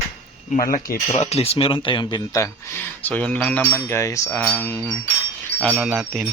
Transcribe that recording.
malaki, pero at least meron tayong benta. So yun lang naman guys ang ano natin.